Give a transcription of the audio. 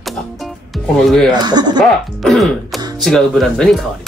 このウェアとかが違うブランドに変わり。